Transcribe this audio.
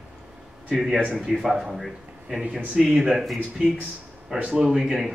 to the S&P 500. And you can see that these peaks are slowly getting